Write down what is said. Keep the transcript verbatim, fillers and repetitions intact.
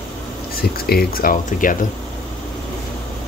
Six eggs altogether.